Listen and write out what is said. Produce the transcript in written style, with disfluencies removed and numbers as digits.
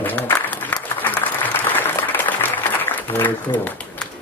Very cool.